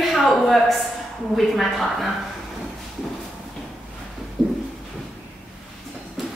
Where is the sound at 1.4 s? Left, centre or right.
Centre.